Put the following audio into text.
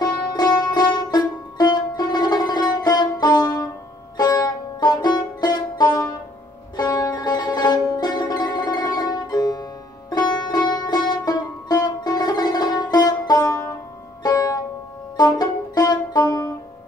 (no speech)